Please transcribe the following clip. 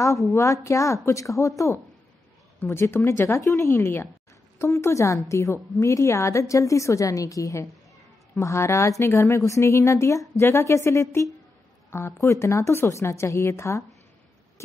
हुआ क्या, कुछ कहो तो। मुझे तुमने जगह क्यों नहीं लिया? तुम तो जानती हो मेरी आदत जल्दी सो जाने की है। महाराज ने घर में घुसने ही न दिया, जगह कैसे लेती? आपको इतना तो सोचना चाहिए था।